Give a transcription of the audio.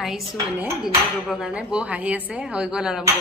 আহিছোঁ মানে ডিনাৰ কৰিবৰ কাৰণে। বৌ হাঁহি আছে, হৈ গ'ল আৰম্ভ।